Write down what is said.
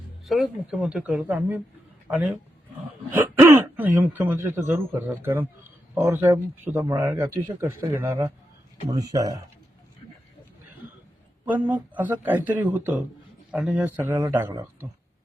सगळेच मुख्यमंत्री करत आम्ही आणि हे मुख्यमंत्री तर जरूर करतात, कारण पवारसाहेब सुद्धा म्हणाले की अतिशय कष्ट घेणारा मनुष्य आहे. पण मग असं काहीतरी होतं आणि या सगळ्याला डाग लागतो.